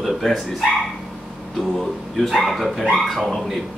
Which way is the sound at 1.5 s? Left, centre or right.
Centre.